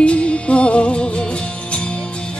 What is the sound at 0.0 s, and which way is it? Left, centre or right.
Music, left.